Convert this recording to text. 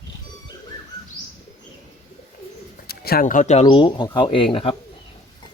ช่างเขาจะรู้ของเขาเองนะครับ